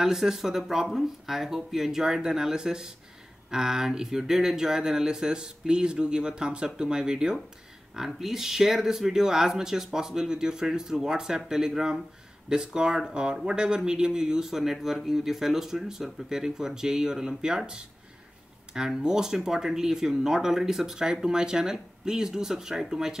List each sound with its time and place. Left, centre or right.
0.0 s speech: centre